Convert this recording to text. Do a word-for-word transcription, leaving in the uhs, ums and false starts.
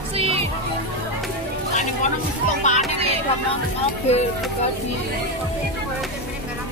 Si. Ning kono mesti tumpakane beda mobil pribadi.